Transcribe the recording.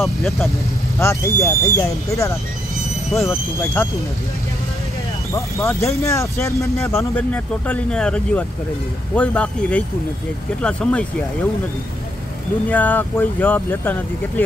લેતા જ નથી. હા, થઈ જાય થઈ જાય એમ કર્યા રાખે, કોઈ વસ્તુ કાંઈ થતું નથી. બધાને ચેરમેનને, ભાનુબેનને ટોટલીને રજૂઆત કરેલી છે, કોઈ બાકી રહેતું નથી. કેટલા સમય થયા એવું નથી, દુનિયા કોઈ જવાબ લેતા નથી. કેટલી.